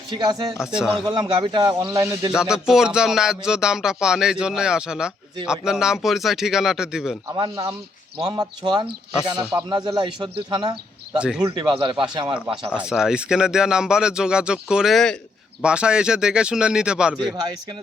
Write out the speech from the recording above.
ঠিক আছে, তো মনে করলাম গাবিটা অনলাইনে দিলে যাতে ন্যায্য দাম পাবো আমি। ন্যায্য দামটা পান, এই জন্যই আসা না। জি, ওই আপনার নাম, পরিচয়, ঠিকানাটা দিবেন। আমার নাম মোহাম্মদ সোহান, ঠিকানা পাবনা জেলা, ঈশ্বরদী থানা, ধুলটি বাজারের পাশে আমার বাসা ভাই। আচ্ছা, স্ক্রিনে দেওয়া নাম্বারে যোগাযোগ করে বাসায় এসে দেখে শুনে নিতে পারবে। জি ভাই, স্ক্রিনে।